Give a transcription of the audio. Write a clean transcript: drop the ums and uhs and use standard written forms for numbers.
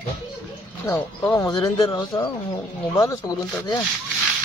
No, oh, mo surrender na sa mo balos pagulunta siya.